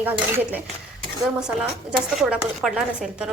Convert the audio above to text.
घालून घेतले. जर मसाला जास्त कोरडा पडला नसेल तर.